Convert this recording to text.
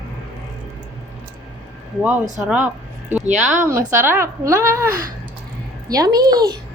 Wow, sarap. Yum, masarap. La! Yummy!